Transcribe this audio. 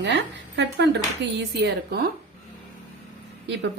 Cut பண்றதுக்கு ஈஸியா இருக்கும். இப்ப.